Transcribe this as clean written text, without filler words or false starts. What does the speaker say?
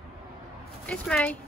Esmee.